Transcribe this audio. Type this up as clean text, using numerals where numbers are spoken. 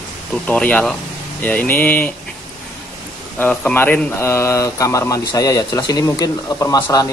Tutorial ya, ini kemarin kamar mandi saya ya. Jelas ini mungkin permasalahan.